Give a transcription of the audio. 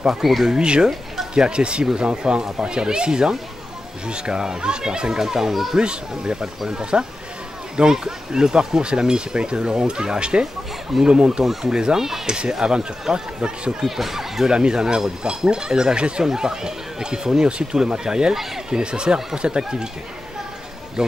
Parcours de 8 jeux qui est accessible aux enfants à partir de 6 ans jusqu'à 50 ans ou plus, il n'y a pas de problème pour ça. Donc le parcours, c'est la municipalité de Oloron qui l'a acheté. Nous le montons tous les ans et c'est Aventure Parc donc, qui s'occupe de la mise en œuvre du parcours et de la gestion du parcours et qui fournit aussi tout le matériel qui est nécessaire pour cette activité. Donc,